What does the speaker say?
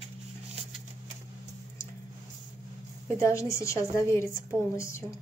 Вы должны сейчас довериться полностью.